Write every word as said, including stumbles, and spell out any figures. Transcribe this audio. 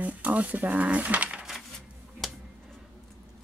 I also got